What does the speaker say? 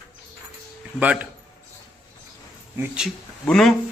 But নিচ্ছি। বুনু।